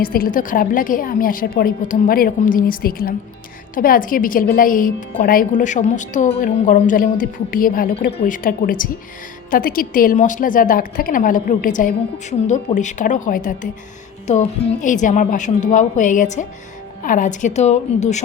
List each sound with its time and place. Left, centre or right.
0.0 s a woman's voice: left